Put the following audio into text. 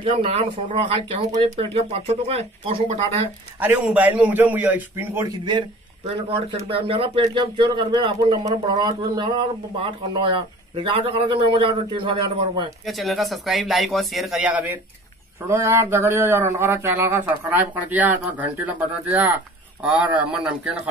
Paytm नाम सुन रहा है, क्यों कोई पेटीएम पाछो तो कहीं कसो बता दे। अरे वो मोबाइल में मुझे पिन कोड खिदबेर। पिन कोड खिदबेर मेरा पेटीएम चोर कर बे आपको नंबर बढ़ा रहा तो मेरा और बात करना यार। रिचार्ज करा तो मैं मुझे 300 रुपए। चैनल का सब्सक्राइब, लाइक और शेयर करिया कबीर। सुनो यार दगड़ियों यार, हमारा चैनल का सब्सक्राइब कर दिया तो घंटी ला बजा दिया और मैं नमकीन।